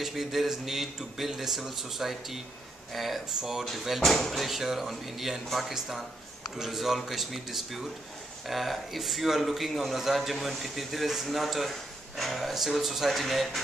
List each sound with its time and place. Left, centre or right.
0.0 s a man's voice: centre